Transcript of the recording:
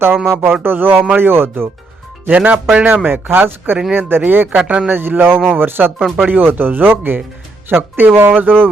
વાતાવરણમાં પલટો જોવા મળ્યો હતો, જેના પરિણામે ખાસ કરીને દરિયાઈ કાંઠાના જિલ્લાઓમાં વરસાદ પણ પડ્યો હતો. જો કે શક્તિ વાવાઝોડું.